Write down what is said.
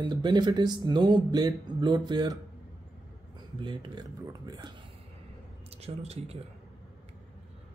And the benefit is no bloatware. चलो ठीक है।